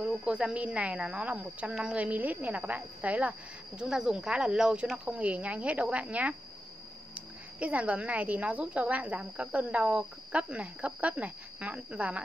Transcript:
Glucosamine này là nó là 150 ml nên là các bạn thấy là chúng ta dùng khá là lâu chứ nó không hề nhanh hết đâu các bạn nhé. Cái sản phẩm này thì nó giúp cho các bạn giảm các cơn đau cấp này, khớp cấp này, mãn và mãn.